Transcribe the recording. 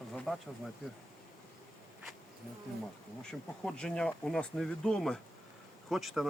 Задача знайти матку. В общем, походження у нас невідоме. Хочете.